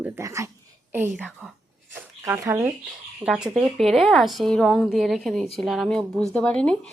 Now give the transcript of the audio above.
দেখাই, এই দেখো কাঁঠাল গাছে থেকে পেরে আর সেই রং দিয়ে রেখে দিয়েছিল, আর আমি বুঝতে পারিনি।